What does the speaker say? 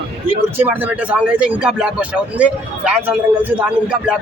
ఈ కుర్చీ మడత పెట్టే సాంగ్ అయితే ఇంకా బ్లాక్ బస్టర్ అవుతుంది. ఫ్యాన్స్ అందరం కలిసి దాన్ని ఇంకా బ్లాక్.